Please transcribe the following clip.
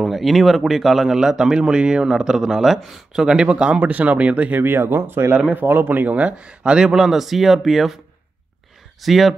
இனி வரக்கூடிய காலங்களில் தமிழ் மொழியையும் நடத்துறதுனால ஸோ கண்டிப்பாக காம்படிஷன் அப்படிங்கிறது ஹெவியாகும். ஸோ எல்லாருமே ஃபாலோ பண்ணிக்கோங்க. அதே போல் அந்த சிஆர்பிஎஃப்.